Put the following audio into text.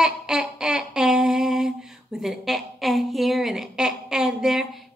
Eh, eh, eh, eh. With an eh, eh here and an eh, eh there.